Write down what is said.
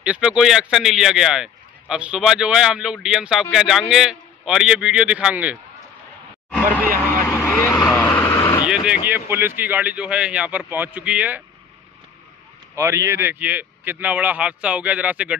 इस पे कोई एक्शन नहीं लिया गया है। अब सुबह जो है हम लोग डीएम साहब के यहाँ जाएंगे और ये वीडियो दिखाएंगे। पर भी यहाँ आ चुकी है। ये देखिए पुलिस की गाड़ी जो है यहाँ पर पहुँच चुकी है और ये देखिए कितना बड़ा हादसा हो गया, जरा से।